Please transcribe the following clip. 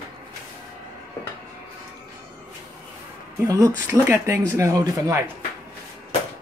You know, look at things in a whole different light.